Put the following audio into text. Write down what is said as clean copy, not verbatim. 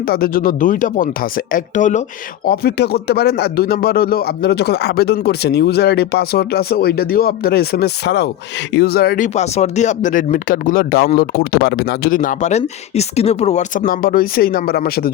তাদের জন্য দুইটা পন্থা আছে। একটা হলো অপেক্ষা করতে পারেন, আর দুই নম্বর হলো আপনারা যখন আবেদন করছেন user ID password আছে, ওইটা দিয়েও আপনারা SMS ছাড়াও user ID password দিয়ে আপনার অ্যাডমিট কার্ডগুলো ডাউনলোড করতে পারবেন। আর যদি না পারেন, স্ক্রিনের উপর হোয়াটসঅ্যাপ নাম্বার রয়েছে, এই নাম্বার আমার সাথে।